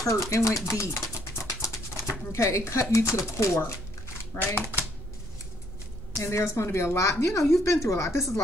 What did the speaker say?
Hurt and went deep. Okay, it cut you to the core, right? And there's going to be a lot, you know, you've been through a lot. This is